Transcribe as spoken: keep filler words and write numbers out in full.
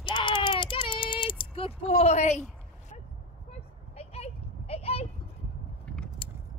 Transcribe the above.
Yeah, get it! Good boy. Hey, hey, hey, hey.